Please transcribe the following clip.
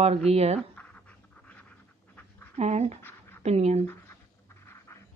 Gear and pinion.